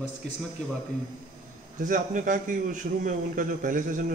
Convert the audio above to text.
बस किस्मत की बातें हैं। जैसे आपने कहा कि वो शुरू में उनका जो पहले सेशन में।